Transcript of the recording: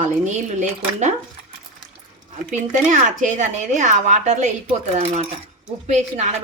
నీళ్ళు లేకుండా పింతనే ఆ చేదు అనేది ఆ వాటర్లో వెళ్ళిపోతుంది అనమాట. ఉప్పు వేసి.